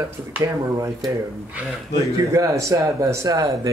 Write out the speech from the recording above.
Up for the camera right there. And put you guys side by side there.